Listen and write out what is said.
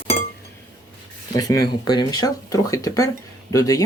Ось ми його перемішали трохи, тепер додаємо.